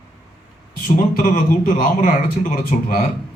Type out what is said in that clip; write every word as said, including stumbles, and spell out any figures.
சுமந்திரரை கூப்பிட்டு ராமரை அழைச்சிட்டு வர சொல்றார்.